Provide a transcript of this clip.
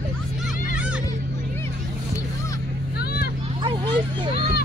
I hate this.